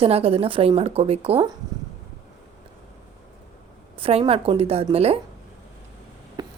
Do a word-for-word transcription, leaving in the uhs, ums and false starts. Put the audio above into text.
ಚೆನ್ನಾಗಿ ಅದನ್ನು ಫ್ರೈ ಮಾಡ್ಕೋಬೇಕು. ಫ್ರೈ ಮಾಡ್ಕೊಂಡಿದ್ದಾದಮೇಲೆ.